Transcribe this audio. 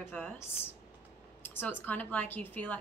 Reverse. So it's kind of like you feel like